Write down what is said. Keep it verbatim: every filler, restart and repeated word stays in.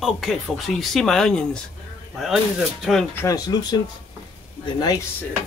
Okay, folks, so you see my onions. My onions have turned translucent. They're nice.